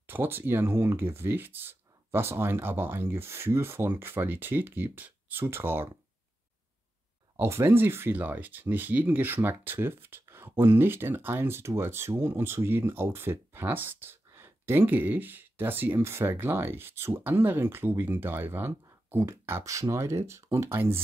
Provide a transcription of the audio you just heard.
Trotz ihren hohen Gewichts, was einem aber ein Gefühl von Qualität gibt, zu tragen. Auch wenn sie vielleicht nicht jeden Geschmack trifft und nicht in allen Situationen und zu jedem Outfit passt, denke ich, dass sie im Vergleich zu anderen klobigen Divern gut abschneidet und ein